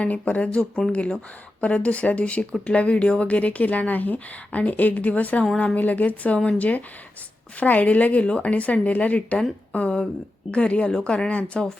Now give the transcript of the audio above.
आणि परत झोपून गेलो. परत दुसऱ्या दिवशी कुठला व्हिडिओ वगैरे केला नाही आणि एक दिवस राहून आम्ही लगेच म्हणजे फ्रायडेला गेलो आणि संडेला रिटर्न घरी आलो, कारण यांचा ऑफिस.